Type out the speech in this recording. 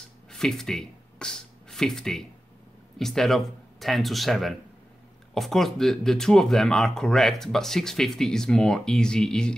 50, 50, instead of 10 to 7. Of course, the two of them are correct, but 6:50 is more easy,